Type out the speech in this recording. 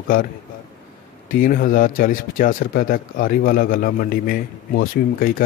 होकर 3040-50 रुपये तक आरिफवाला गल्ला मंडी में मौसमी मकई का।